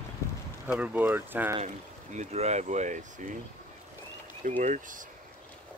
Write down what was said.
Hoverboard time in the driveway, see? It works.